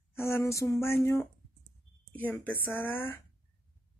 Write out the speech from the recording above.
A darnos un baño y empezar a